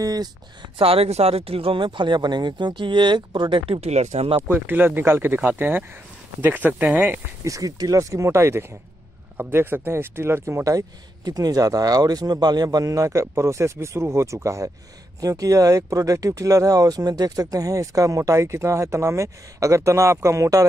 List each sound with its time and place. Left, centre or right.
0.0 s speech: right
1.7 s speech: right
4.4 s speech: right
7.4 s speech: right